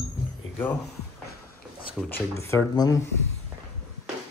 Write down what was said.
There you go. Let's go check the third one.